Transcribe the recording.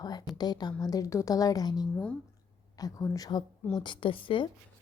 হয়। এটা আমাদের দোতলার ডাইনিং রুম, এখন সব মুছতেছে।